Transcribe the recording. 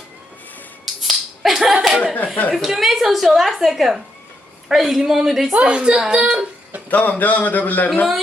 Üflemeye çalışıyorlar sakın. Ay, limonlu da hiç Oh, sevmem. tuttum. Tamam, devam edebilirler. Limonu.